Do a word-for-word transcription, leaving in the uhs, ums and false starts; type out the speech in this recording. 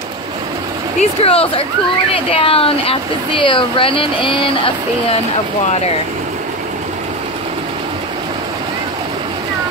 These girls are cooling it down at the zoo, running in a fan of water.